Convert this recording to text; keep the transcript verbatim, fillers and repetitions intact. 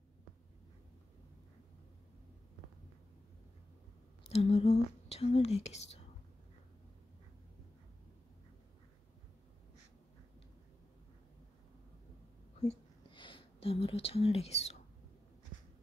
나무로 창을 내겠소. 휙. 나무로 창을 내겠소.